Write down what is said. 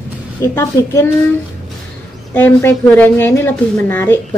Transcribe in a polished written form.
Kita bikin tempe gorengnya ini lebih menarik.